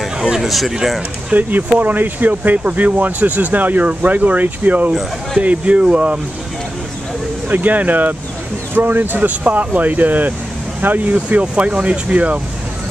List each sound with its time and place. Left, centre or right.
0.2 s speech: centre
1.3 s speech: right
7.4 s speech: right
11.1 s speech: right